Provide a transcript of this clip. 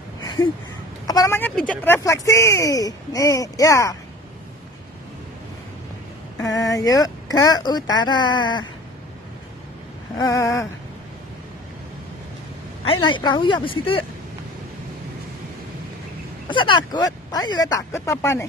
Apa namanya? Pijat refleksi. Nih, ya. Ayo ke utara. Ayo naik perahu ya habis itu. Masa takut? Papa juga takut papa nih.